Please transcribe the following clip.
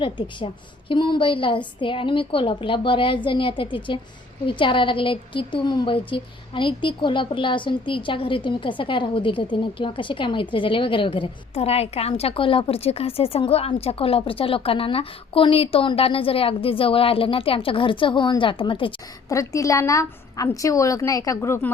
प्रतीक्षा ही मुंबईला असते आणि मी कोल्हापूरला. बऱ्याच जणी आता तिचे विचारायला लागले आहेत की तू मुंबईची आणि ती कोल्हापूरला असून तिच्या घरी तुम्ही कसं काय राहू दिलं तिनं किंवा कसे काय मैत्री झाले वगैरे वगैरे. तर ऐका, आमच्या कोल्हापूरची खासियत सांगू. आमच्या कोल्हापूरच्या लोकांना ना कोणी तोंडानं जरी अगदी जवळ आलं ना, ते आमच्या घरचं होऊन जातं. मग तर तिला ना आमची ओळख ना एका ग्रुप.